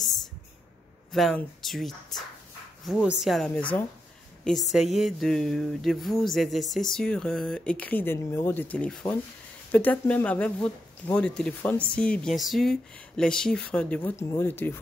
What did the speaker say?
28. Vous aussi à la maison, essayez de vous exercer sur écrire des numéros de téléphone. Peut-être même avec votre numéro de téléphone, si bien sûr les chiffres de votre numéro de téléphone.